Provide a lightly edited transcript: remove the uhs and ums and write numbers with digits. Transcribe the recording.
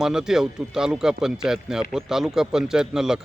નથી આવતું, તાલુકા પંચાયતને આપો. તાલુકા પંચાયતને.